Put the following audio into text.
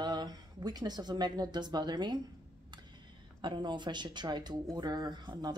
Weakness of the magnet does bother me. I don't know if I should try to order another.